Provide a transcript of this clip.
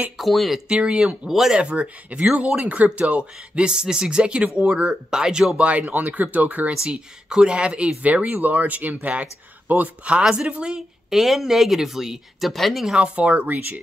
Bitcoin, Ethereum, whatever. If you're holding crypto, this executive order by Joe Biden on the cryptocurrency could have a very large impact, both positively and negatively, depending how far it reaches.